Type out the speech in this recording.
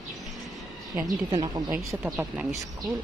Yan, dito na ako guys sa tapat ng school.